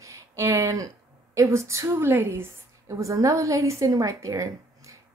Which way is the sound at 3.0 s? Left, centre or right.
Right.